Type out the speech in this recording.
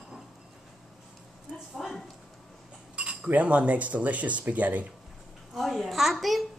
That's fun. Grandma makes delicious spaghetti. Oh, yeah. Poppy?